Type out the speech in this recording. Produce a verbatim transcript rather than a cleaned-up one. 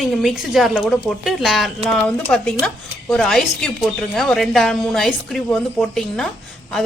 நீங்கள் மிக்ஸி ஜாரில் கூட போட்டு நான் வந்து பார்த்தீங்கன்னா ஒரு ஐஸ் க்யூப் போட்டுருங்க. ஒரு ரெண்டு மூணு ஐஸ் க்யூப் வந்து போட்டிங்கன்னா அது.